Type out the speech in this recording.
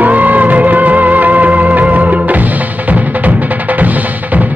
(no speech)